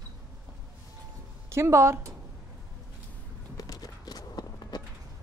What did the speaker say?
Kim bor?